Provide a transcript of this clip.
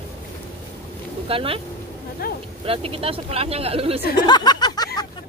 Bukan, Mas? Nggak tahu. Berarti kita sekolahnya nggak lulus.